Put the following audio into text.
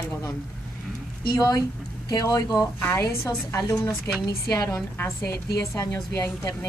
Algodón. Y hoy que oigo a esos alumnos que iniciaron hace 10 años vía internet,